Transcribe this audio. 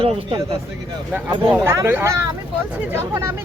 না, আমি বলছি যখন আমি।